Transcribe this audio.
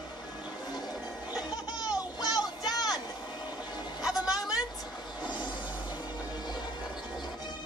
Oh, well done! Have a moment?